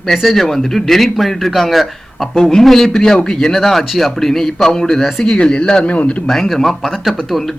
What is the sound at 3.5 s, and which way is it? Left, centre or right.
A man's voice, centre.